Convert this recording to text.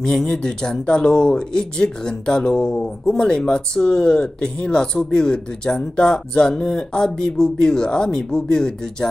ꓟꓬꓽ ꓠꓬꓲ ꓓꓵꓽ ꓙꓽ ꓠꓬꓲ ꓔ ꓡꓳ꓿ ꓬꓲ ꓙꓲꓹ ꓖꓶ ꓠꓬꓲ ꓔ ꓡꓳ꓿ ꓖꓳ ꓟ ꓡꓰ ꓟꓽ ꓞꓲ ꓕꓲ ꓦꓲ ꓡ ꓞꓳ ꓐꓰ ꓶ ꓓꓵꓽ ꓙꓽ ꓠꓬꓲ ꓔ꓾ ꓤ ꓠꓱ ꓮꓸ ꓐꓲ ꓐꓴ ꓐꓰ ꓶ ꓮꓸ ꓟꓲꓽ ꓐꓴ ꓐꓰ ꓶ ꓓꓵꓽ ꓙꓽ